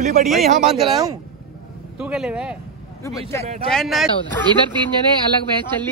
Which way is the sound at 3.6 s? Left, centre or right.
Centre.